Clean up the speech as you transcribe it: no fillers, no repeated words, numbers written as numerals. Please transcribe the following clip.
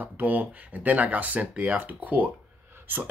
dorm, and then I got sent there after court. So